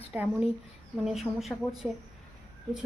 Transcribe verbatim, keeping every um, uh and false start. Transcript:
এমনই মানে সমস্যা করছে। কিছু।